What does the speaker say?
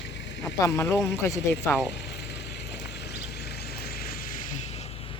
เอาปั๊มมาลงค่อยสิได้เฝ้า